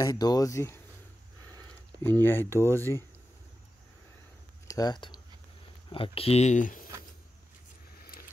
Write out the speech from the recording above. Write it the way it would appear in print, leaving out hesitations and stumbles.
NR12, NR12, certo? Aqui.